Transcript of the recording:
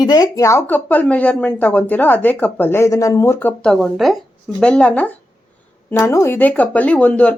ಇದೇ ಯಾವ ಕಪ್ಪಲ್ಲಿ ಮೆಜರ್ಮೆಂಟ್ ತಗೊತೀರೋ ಅದೇ ಕಪ್ಪಲ್ಲೇ ಇದು ನಾನು 3 ಕಪ್ ತಗೊಂಡ್ರೆ ಬೆಲ್ಲನ ನಾನು ಇದೇ ಕಪ್ಪಲ್ಲಿ 1.5.